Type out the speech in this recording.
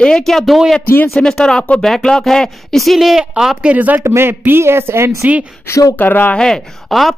1 या 2 या 3 सेमेस्टर आपको बैकलॉग है, इसीलिए आपके रिजल्ट में PSNC show कर रहा है। आप।